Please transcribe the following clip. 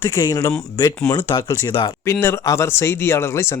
கார்த்திகேயனிடம் வேட்புமனு தாக்கல் செய்தார். பின்னர் அவர் செய்தியாளர்களை